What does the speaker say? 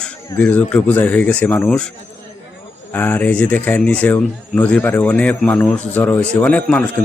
Bridge উপরে বোঝাই হয়ে গেছে মানুষ। আর এই যে দেখেন নিচে নদীর পাড়ে অনেক মানুষ জড়ো হয়েছে, অনেক মানুষ। কিন্তু।